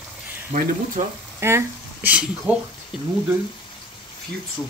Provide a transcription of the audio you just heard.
Meine Mutter, die kocht Nudeln viel zu